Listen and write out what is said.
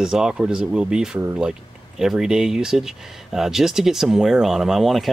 As awkward as it will be for like everyday usage, just to get some wear on them, I want to kind